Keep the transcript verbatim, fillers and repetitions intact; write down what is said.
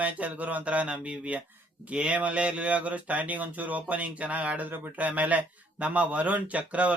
Match ಅಲ್ಲಿ ಗುರು ಒಂಥರ Namibia game ಅಲ್ಲೇ ಇರ್ಲಿಲ್ಲ ಗುರು. ಸ್ಟಾರ್ಟಿಂಗ್ ಒಂಚೂರು ಓಪನಿಂಗ್ ಚೆನ್ನಾಗಿ ಆಡಿದ್ರು ಬಿಟ್ರೆ ಆಮೇಲೆ ನಮ್ಮ ವರುಣ್ ಚಕ್ರವರ್ತಿ.